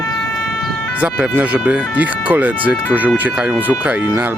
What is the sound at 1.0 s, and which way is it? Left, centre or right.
Speech, centre.